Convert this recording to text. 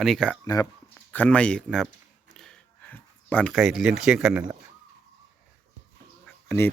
อันนี้ก็นะครับคันใหม่อีกนะครับ บ้านใกล้เลียนเคียงกันนั่นแหละ อันนี้